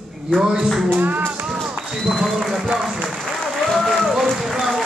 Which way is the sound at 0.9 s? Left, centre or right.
Right.